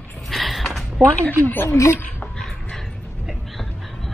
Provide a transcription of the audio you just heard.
Why are you walking?